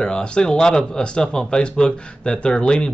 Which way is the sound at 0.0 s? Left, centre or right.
Left.